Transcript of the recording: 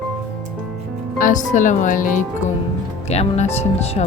আসসালামু আলাইকুম, কেমন আছেন সবাই?